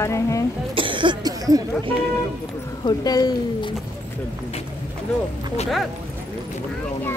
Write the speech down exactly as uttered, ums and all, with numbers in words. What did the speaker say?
रहे हैं होटल।